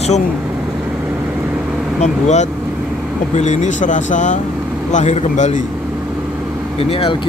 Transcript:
Langsung membuat mobil ini serasa lahir kembali. Ini LQ.